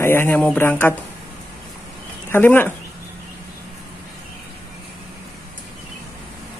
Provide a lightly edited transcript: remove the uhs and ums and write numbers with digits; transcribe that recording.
Ayahnya mau berangkat. Salim nak.